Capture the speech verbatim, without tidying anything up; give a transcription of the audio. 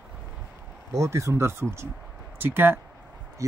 बहुत ही सुंदर सूट जी, ठीक है। ये।